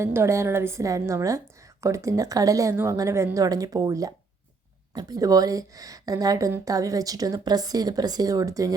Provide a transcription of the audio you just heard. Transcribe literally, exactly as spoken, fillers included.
വെന്തുടയാനുള്ള വിസിലായിരുന്നു നമ്മൾ കൊടുത്തിരുന്നത്. കടലയൊന്നും അങ്ങനെ വെന്തുടഞ്ഞ് പോവില്ല. അപ്പോൾ ഇതുപോലെ നന്നായിട്ടൊന്ന് തവി വെച്ചിട്ടൊന്ന് പ്രസ് ചെയ്ത് പ്രസ് ചെയ്ത് കൊടുത്തു കഴിഞ്ഞാൽ.